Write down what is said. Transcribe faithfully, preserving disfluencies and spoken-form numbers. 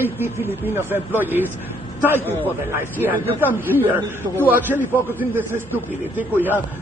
eighty Filipinos employees fighting for their lives here. And you come here to actually focus in this stupidity, kuya.